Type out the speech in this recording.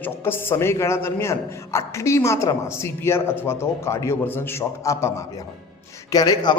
ચોક્કસ સમયગાળા દરમિયાન આટલી માત્રામાં સીપીઆર અથવા તો કાર્ડિયોવર્ઝન શોક આપવામાં આવ્યા હોય. ક્યારેક આવા